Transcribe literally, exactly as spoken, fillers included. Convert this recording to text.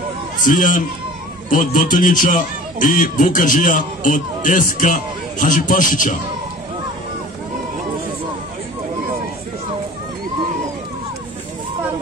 Cvijan od Botonjića i Bukadžija od Eska Hadžipašića.